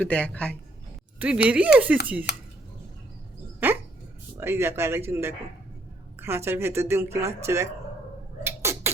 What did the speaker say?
দেখাই, তুই বেরিয়ে এসেছিস? হ্যাঁ, এই দেখো আরেকজন, দেখো খাঁচার ভেতর দিয়ে উঁকি মারছে, দেখো।